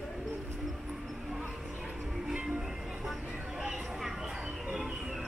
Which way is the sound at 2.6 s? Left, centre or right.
Centre.